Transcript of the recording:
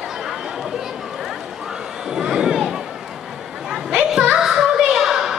मैं पास हो गया।